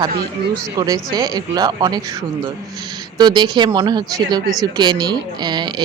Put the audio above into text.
ভাবি ইউজ করেছে, এগুলো অনেক সুন্দর। তো দেখে মনে হচ্ছিল কিছু কেনি।